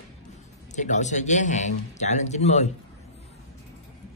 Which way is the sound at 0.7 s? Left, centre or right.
Left.